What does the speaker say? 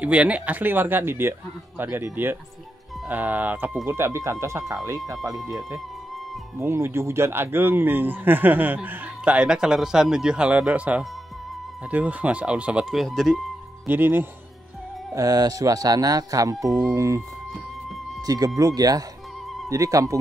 Ibu Yani asli warga di dieu. Warga di dieu. Asli. Kapungkur teh abi kantos sakali ka palih dieu teh. Mung nuju hujan ageng nih. Tah enak kaleresan nuju halodo sa. Aduh, Masya Allah sahabatku ya. Jadi gini nih suasana kampung Cigeblug ya. Jadi kampung.